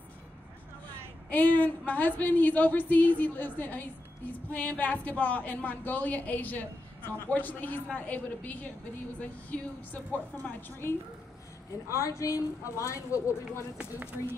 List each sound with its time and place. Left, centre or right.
1.3 s a woman's voice: centre
12.0 s a woman's voice: left
13.7 s speech: right